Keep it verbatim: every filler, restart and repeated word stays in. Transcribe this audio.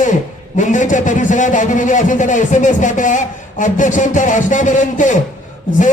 मुंबईच्या परिसरात आजूबाजूला असेल त्यांना S M S पाठवा. अध्यक्षांच्या भाषणापर्यंत जे.